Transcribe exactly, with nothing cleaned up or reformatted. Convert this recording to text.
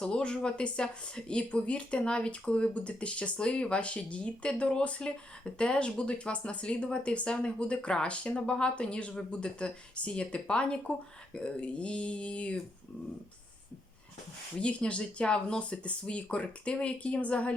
Насолоджуватися. І повірте, навіть коли ви будете щасливі, ваші діти дорослі теж будуть вас наслідувати, і все в них буде краще набагато, ніж ви будете сіяти паніку і в їхнє життя вносити свої корективи, які їм взагалі.